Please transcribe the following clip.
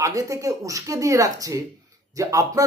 আগে থেকে উস্কে দিয়ে রাখছে যে আপনার।